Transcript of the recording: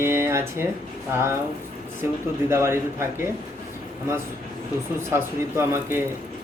আছে, তাও সেও তো দিদা বাড়িতে থাকে। আমার শ্বশুর শাশুড়ি তো আমাকে।